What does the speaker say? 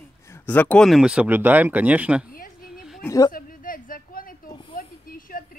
Законы мы соблюдаем, конечно. Если не будете соблюдать законы, то уплатите еще.